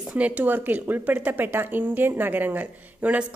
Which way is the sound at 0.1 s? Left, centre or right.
Right.